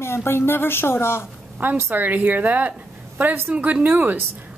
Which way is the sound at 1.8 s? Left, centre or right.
Right.